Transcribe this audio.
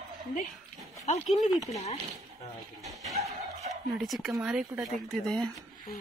ನೋಡಿ, ಚಿಕ್ಕ ಮಾರೆ ಕೂಡ ತೆಗೆದಿದೆ.